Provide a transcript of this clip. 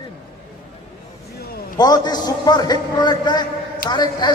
बहुत ही super hit product है, सारे।